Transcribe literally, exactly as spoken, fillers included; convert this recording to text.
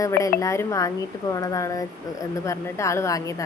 ഇവിടെ എല്ലാവരും വാങ്ങിയിട്ട് പോണതാണ് എന്ന് പറഞ്ഞിട്ട് ആൾ വാങ്ങിയതാണ്.